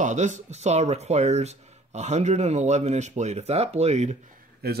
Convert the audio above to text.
This saw requires a 111-inch blade. If that blade is